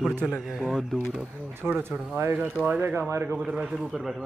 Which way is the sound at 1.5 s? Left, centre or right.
Right.